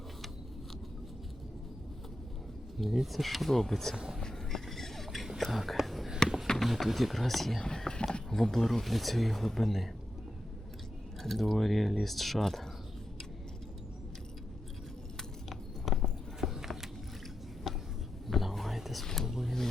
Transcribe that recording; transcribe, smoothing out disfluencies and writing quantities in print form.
Дивіться, що робиться. Так, ну тут якраз є воблерок для цієї глибини. Дуо Реаліст Шад. Давайте спробуємо.